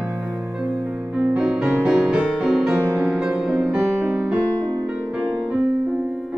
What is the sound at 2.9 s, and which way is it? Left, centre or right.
Music, right.